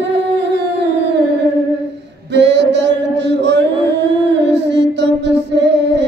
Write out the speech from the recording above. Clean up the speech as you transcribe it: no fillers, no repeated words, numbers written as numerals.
बेदर्द और सितम से।